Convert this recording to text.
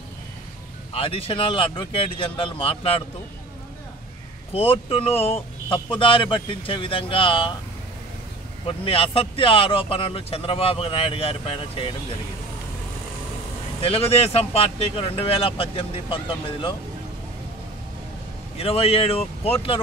Additional advocate general మాట్లాడుతూ కోర్టును తప్పుదారి పట్టించే విధంగా కొన్ని అసత్య ఆరోపణలు చంద్రబాబు నాయుడు గారి పైన చేయడం జరిగింది. తెలుగుదేశం పార్టీకి 2018-19లో 27 కోట్ల.